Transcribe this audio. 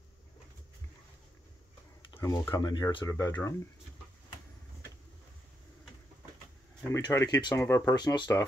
And we'll come in here to the bedroom. And we try to keep some of our personal stuff.